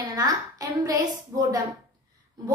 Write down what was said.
என்னன்னா, embrace boredom.